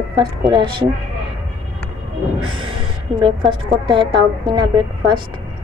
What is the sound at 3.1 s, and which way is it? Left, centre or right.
Speech, right.